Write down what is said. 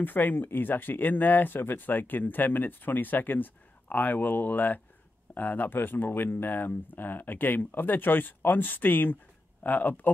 Frame he's actually in there. So if it's like in 10 minutes, 20 seconds, I will that person will win a game of their choice on Steam, up